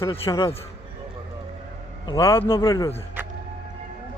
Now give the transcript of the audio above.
Srećan rad. Ladno bre, ljudi.